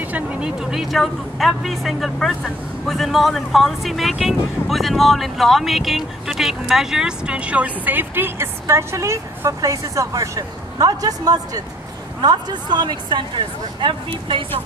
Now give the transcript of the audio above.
We need to reach out to every single person who is involved in policy making, who is involved in law making, to take measures to ensure safety, especially for places of worship. Not just masjids, not just Islamic centers, but every place of